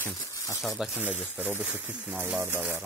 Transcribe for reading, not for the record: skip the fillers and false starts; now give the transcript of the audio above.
Aşağıdakını da göstər. O birisi türk malları da var.